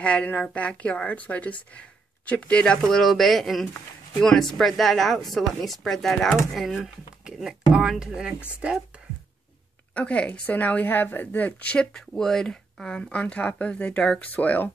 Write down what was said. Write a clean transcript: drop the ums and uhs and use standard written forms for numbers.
Had in our backyard, so I just chipped it up a little bit, and you want to spread that out, so let me spread that out and get on to the next step. Okay, so now we have the chipped wood on top of the dark soil.